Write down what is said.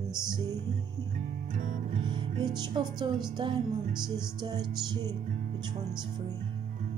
See which of those diamonds is dirty, which one is free.